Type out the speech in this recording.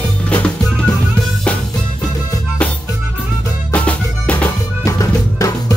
(no speech)